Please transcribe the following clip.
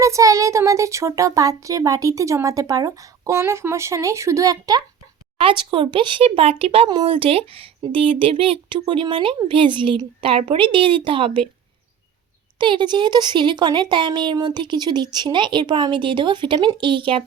চাইলে তোমাদের ছোট পাত্রে বাটিতে জমাতে পারো, কোনো সমস্যা নেই। শুধু একটা কাজ করবে, সেই বাটি বা মোল্ডে দিয়ে দেবে একটু পরিমাণে ভেজলিন, তারপরে দিয়ে দিতে হবে। তো এটা যেহেতু সিলিকনের তাই আমি এর মধ্যে কিছু দিচ্ছি না। এরপর আমি দিয়ে দেবো vitamin E cap.